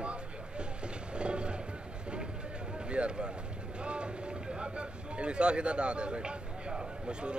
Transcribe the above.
مہربانی۔ اے وساخی دا ݙاند ہے بھائی، مشہور و